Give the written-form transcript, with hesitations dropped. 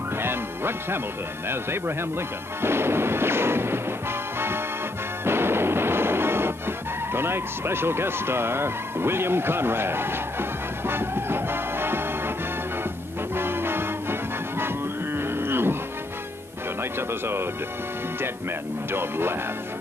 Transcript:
And Rex Hamilton as Abraham Lincoln. Tonight's special guest star, William Conrad. Tonight's episode, Dead Men Don't Laugh.